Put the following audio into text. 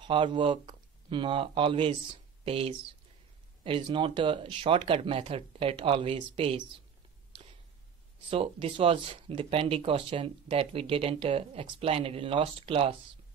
Hard work always pays. It is not a shortcut method that always pays. So this was the pending question that we didn't explain it in last class.